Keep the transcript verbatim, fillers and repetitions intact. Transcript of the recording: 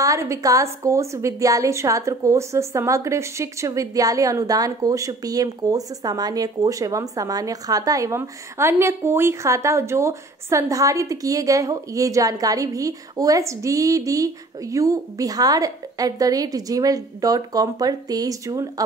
विकास कोष, विद्यालय छात्र कोष, समग्र शिक्षा विद्यालय अनुदान कोष, पीएम कोष, सामान्य कोष एवं सामान्य खाता एवं अन्य कोई खाता जो संधारित किए गए हो, ये जानकारी भी O S D D U Bihar at the rate Gmail dot com पर तेईस जून।